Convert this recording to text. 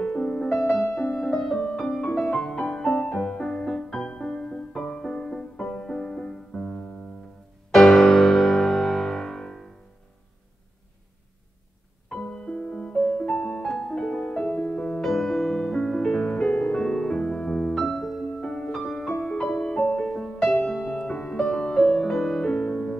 (no speech)